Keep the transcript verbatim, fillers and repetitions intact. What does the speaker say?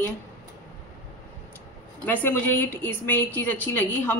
है। वैसे मुझे ये इसमें एक चीज़ अच्छी लगी, हम।